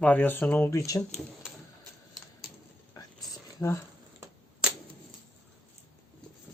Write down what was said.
Varyasyonu olduğu için. Bismillah.